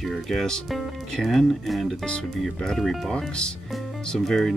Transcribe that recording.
Your gas can, and this would be your battery box. Some very